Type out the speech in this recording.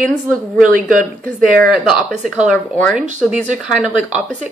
Look really good because they're the opposite color of orange. So these are kind of like opposite